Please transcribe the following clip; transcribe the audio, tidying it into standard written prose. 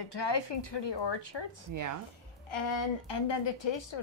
Driving through the orchards. Yeah. And then the taste of